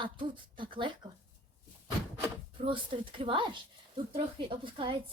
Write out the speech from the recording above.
А тут так легко. Просто відкриваєш, тут трохи опускається.